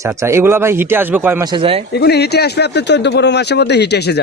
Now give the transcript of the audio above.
আচ্ছা, এগুলা ভাই হিটে আসবে কয় মাসে যায়? এগুলো হিটে আসবে আপনার 14-15 মাসের মধ্যে হিটে এসে যাবে।